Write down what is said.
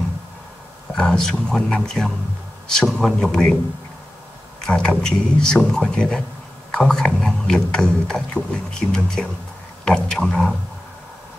Ở xung quanh nam châm, xung quanh dòng điện và thậm chí xung quanh trái đất có khả năng lực từ tác dụng lên kim nam châm đặt trong nó.